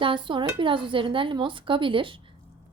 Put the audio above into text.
Sonra biraz üzerinden limon sıkabilir.